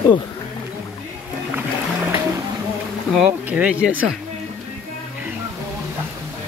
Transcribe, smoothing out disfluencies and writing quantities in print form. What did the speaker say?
Oh, qué belleza.